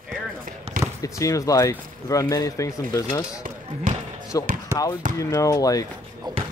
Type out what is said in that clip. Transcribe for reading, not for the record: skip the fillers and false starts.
It seems like there are many things in business. So how do you know, like,